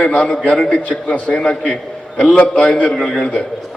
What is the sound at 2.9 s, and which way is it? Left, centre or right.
Speech, centre.